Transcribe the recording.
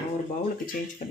ஒரு பவுலுக்கு சேஞ்ச் பண்ணி.